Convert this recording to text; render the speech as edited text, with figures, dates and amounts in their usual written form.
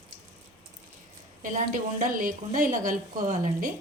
ఎలాంటి ఉండలు లేకుండా ఇలా కలుపుకోవాలండి.